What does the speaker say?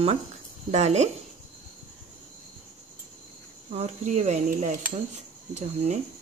नमक डालें और फिर ये वैनिला एसेंस जो हमने।